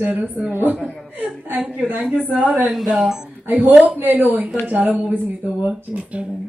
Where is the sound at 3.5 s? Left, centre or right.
Right.